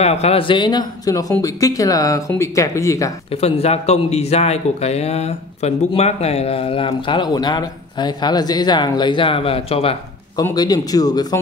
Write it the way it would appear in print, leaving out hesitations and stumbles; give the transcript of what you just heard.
Vào khá là dễ nhá, chứ nó không bị kích hay là không bị kẹp cái gì cả. Cái phần gia công design của cái phần bookmark này là làm khá là ổn áp đấy. Đấy, khá là dễ dàng lấy ra và cho vào. Có một cái điểm trừ cái phong.